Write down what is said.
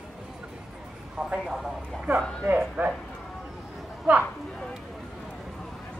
Go, there, right. One.